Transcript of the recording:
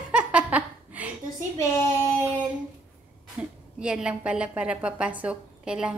Dito si Ben. Yan lang pala para papasok. Kailangan.